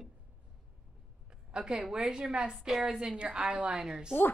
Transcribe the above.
Okay, where's your mascaras and your eyeliners?